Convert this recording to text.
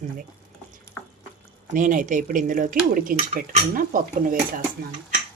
నేనైతే ఇప్పుడు ఇందులోకి ఉడికించి పెట్టుకున్న పప్పును వేసేస్తున్నాను.